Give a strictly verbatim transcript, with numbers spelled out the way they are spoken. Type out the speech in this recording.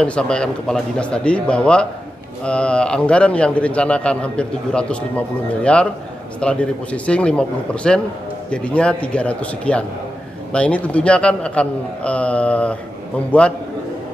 Yang disampaikan Kepala Dinas tadi bahwa eh, anggaran yang direncanakan hampir tujuh ratus lima puluh miliar, setelah direposisi lima puluh persen jadinya tiga ratus sekian. Nah, ini tentunya kan akan eh, membuat